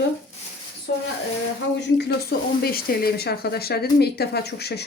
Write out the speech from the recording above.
Sonra havucun kilosu 15 TL'ymiş arkadaşlar. Dedim ya ilk defa çok şaşırdım.